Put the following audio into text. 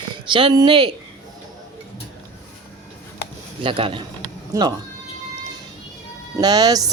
ယနေ့လက်ကလည်းနော်။